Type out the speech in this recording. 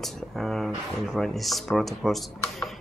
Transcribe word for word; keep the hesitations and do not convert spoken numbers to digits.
Uh, in run its protocols.